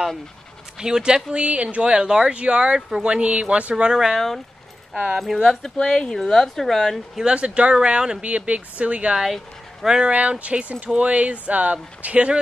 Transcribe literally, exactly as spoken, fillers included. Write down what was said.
Um, he would definitely enjoy a large yard for when he wants to run around. Um, he loves to play, he loves to run, he loves to dart around and be a big silly guy, run around chasing toys. Um, he doesn't really